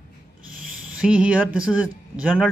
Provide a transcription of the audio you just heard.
See here, this is a general.